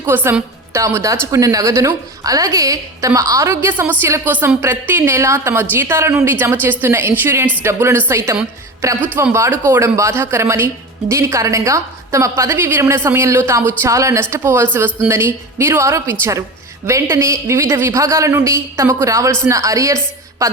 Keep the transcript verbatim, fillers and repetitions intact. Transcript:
కోసం తాము దాచుకున్న నగదును, అలాగే తమ ఆరోగ్య సమస్యల కోసం ప్రతి నెల తమ జీతాల నుండి జమ చేస్తున్న ఇన్సూరెన్స్ డబ్బులను సైతం ప్రభుత్వం వాడుకోవడం బాధాకరమని, దీని కారణంగా తమ పదవీ విరమణ సమయంలో తాము చాలా నష్టపోవాల్సి వస్తుందని వీరు ఆరోపించారు. వెంటనే వివిధ విభాగాల నుండి తమకు రావాల్సిన అరియర్స్.